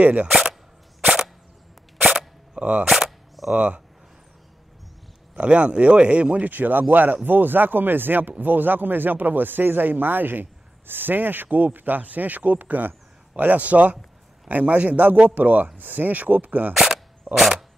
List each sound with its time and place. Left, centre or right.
0.0 s speech: right
2.0 s a sound: centre
2.5 s speech: right
2.9 s cap gun: centre
3.5 s speech: right
5.3 s speech: right
6.5 s speech: right
16.7 s a sound: centre
17.4 s dog: centre